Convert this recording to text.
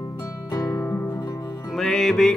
Maybe.